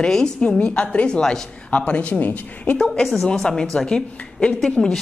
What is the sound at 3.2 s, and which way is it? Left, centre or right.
A woman's voice, centre.